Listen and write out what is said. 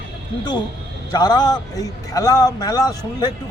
কিন্তু যারা এই খেলা মেলা শুনলে একটু।